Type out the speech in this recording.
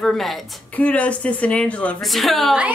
Met. Kudos to San Angelo for So.